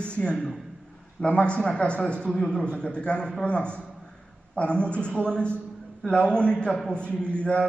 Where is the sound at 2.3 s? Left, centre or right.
Centre.